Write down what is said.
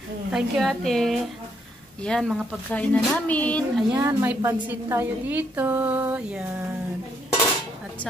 Thank you, ate. Yan, mga pagkain na namin. Ayan, may pansit tayo dito. Ayan. At